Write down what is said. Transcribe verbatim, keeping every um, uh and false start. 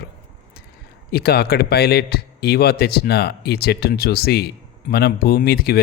ఇక అక్కడి pilot Eva తెచ్చిన ఈ చెట్టును చూసి మనం భూమి మీదకి.